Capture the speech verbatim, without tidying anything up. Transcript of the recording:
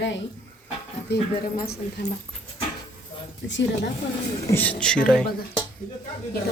आहे. आता हे गरम असेल, थांबा. शिरा दाखवा ना. शिरा आहे. बघा.